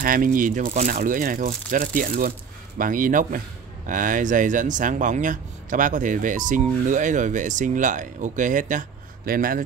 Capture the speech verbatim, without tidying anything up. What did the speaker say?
hai mươi nghìn cho một con nạo lưỡi như này thôi, rất là tiện luôn. Bằng inox này. Đấy, dày dẫn sáng bóng nhá. Các bác có thể vệ sinh lưỡi rồi vệ sinh lợi ok hết nhá. Lên mã.